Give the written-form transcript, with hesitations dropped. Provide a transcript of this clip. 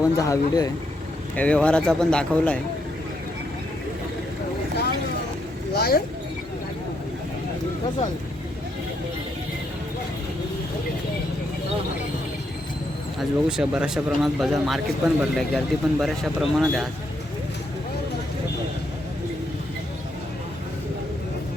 हा व्हिडिओ आहे, या व्यवहाराचा पण दाखवला आहे. आज बघू शकता, बऱ्याचशा प्रमाणात बाजार मार्केट पण भरलं आहे, गर्दी पण बऱ्याचशा प्रमाणात आहे आज.